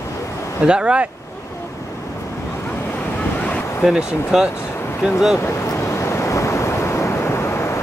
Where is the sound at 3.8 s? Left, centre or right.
Centre.